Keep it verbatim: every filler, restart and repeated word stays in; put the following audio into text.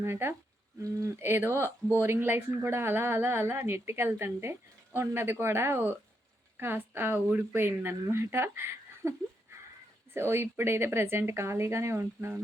అనమాట. ఏదో బోరింగ్ లైఫ్ని కూడా అలా అలా అలా నెట్టుకెళ్తుంటే ఉన్నది కూడా కాస్త ఊడిపోయిందనమాట. సో, ఇప్పుడైతే ప్రెజెంట్ ఖాళీగానే ఉంటున్నాను.